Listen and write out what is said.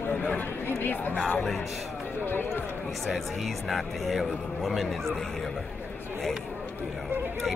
You know, knowledge. He says he's not the healer, the woman is the healer. Hey, you know, they